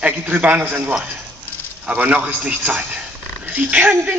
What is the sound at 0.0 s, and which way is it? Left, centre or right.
A man's voice, centre.